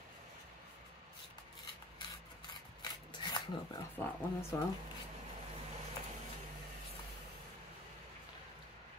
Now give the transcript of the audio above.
Take a little bit off that one as well.